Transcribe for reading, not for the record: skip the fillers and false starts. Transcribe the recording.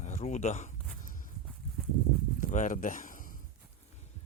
Груда тверде.